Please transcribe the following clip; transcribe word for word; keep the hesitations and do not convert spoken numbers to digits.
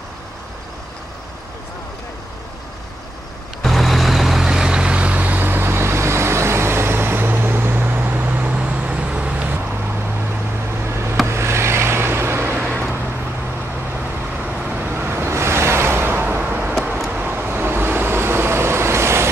(no speech)